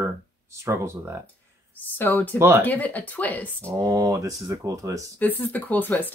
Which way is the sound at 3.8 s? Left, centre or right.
Right.